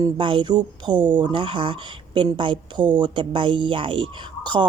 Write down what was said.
ใบรูปโพนะคะ เป็นใบโพแต่ใบใหญ่ขอบ